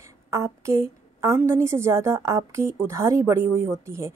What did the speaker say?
आपके आमदनी से ज़्यादा आपकी उधारी बढ़ी हुई होती है।